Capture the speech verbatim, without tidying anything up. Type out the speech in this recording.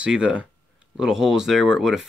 See the little holes there where it would have